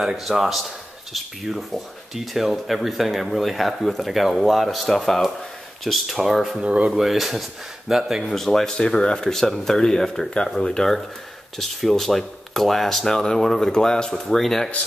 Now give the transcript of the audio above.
That exhaust, just beautiful, detailed everything. I'm really happy with it. I got a lot of stuff out, just tar from the roadways. That thing was a lifesaver after 7:30, after it got really dark. Just feels like glass now. And then I went over the glass with RainX.